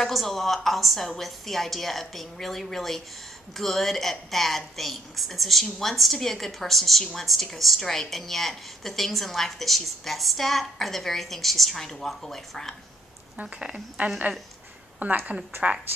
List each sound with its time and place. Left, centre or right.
0.0 s a woman's voice: centre
13.4 s speech: right
14.0 s a woman's voice: right
15.5 s a woman's voice: right